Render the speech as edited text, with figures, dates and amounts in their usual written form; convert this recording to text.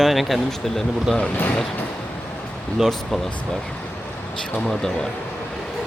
Aynen kendi müşterilerini burada ağırlıyorlar. Lords Palace var. Çamada var.